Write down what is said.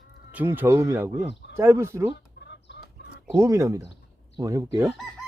중저음이 나고요. 짧을수록 고음이 납니다. 한번 해볼게요.